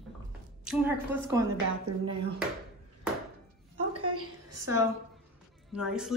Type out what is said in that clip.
All right, let's go in the bathroom now. Okay, so nice.